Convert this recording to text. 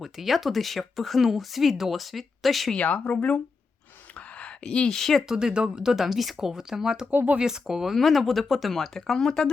Я туди ще впихну свій досвід, те, що я роблю. І ще туди додам військову тематику, обов'язково. У мене буде по тематикам.